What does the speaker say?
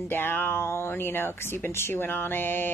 Down, you know, because you've been chewing on it.